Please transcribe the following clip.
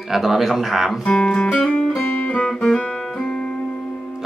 ต่อมาเป็นคำถาม